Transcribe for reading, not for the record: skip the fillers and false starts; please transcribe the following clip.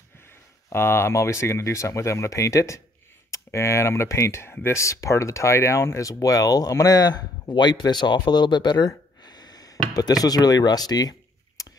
I'm obviously going to do something with it. I'm going to paint it. And I'm going to paint this part of the tie down as well. I'm going to wipe this off a little bit better. But this was really rusty.